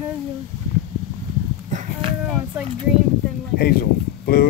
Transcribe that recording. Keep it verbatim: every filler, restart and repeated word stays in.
I don't know, it's like green, but then like... Hazel. Blue.